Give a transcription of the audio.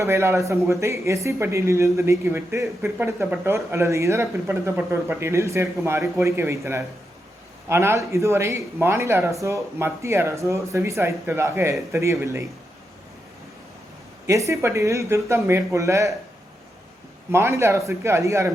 வேளாளர் சமூகத்தை எஸ்சி பட்டியலில் இருந்து நீக்கிவிட்டு பிற்படுத்தப்பட்டோர் அல்லது இதர பிற்படுத்தப்பட்டோர் பட்டியலில் சேர்க்குமாறு கோரிக்கை வைத்தனர். ஆனால் இதுவரை மாநில அரசோ மத்திய அரசோ செவிசாய்த்ததாக தெரியவில்லை. எஸ்சி பட்டியலில் திருத்தம் மேற்கொள்ள மாநில அரசுக்கு அதிகாரம்.